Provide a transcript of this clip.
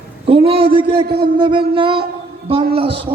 কোনো দিকে কান দেবেন না, বাংলা।